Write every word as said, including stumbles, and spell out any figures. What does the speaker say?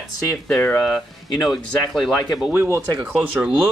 See if they're, uh, you know, exactly like it, but we will take a closer look.